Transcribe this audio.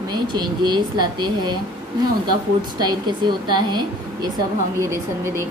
में चेंजेस लाते हैं, उनका फूड स्टाइल कैसे होता है, ये सब हम ये लेसन में देख।